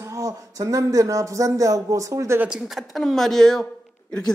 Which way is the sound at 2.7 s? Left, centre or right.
Centre.